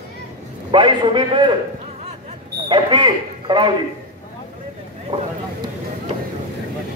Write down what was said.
भाई सुमित हैप्पी कराओ जी।